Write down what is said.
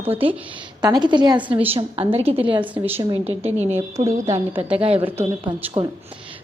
కాకపోతే తనకి తెలియాల్సిన విషయం, అందరికీ తెలియాల్సిన విషయం ఏంటంటే నేను ఎప్పుడూ దాన్ని పెద్దగా ఎవరితోనూ పంచుకోను.